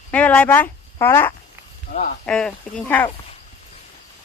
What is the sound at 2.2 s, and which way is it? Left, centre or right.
Speech, centre.